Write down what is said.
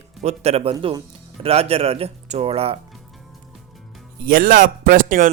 ಉತ್ತರ ಬಂದು ರಾಜರಾಜ ಚೋಳ. ಎಲ್ಲ ಪ್ರಶ್ನೆಗಳನ್ನು.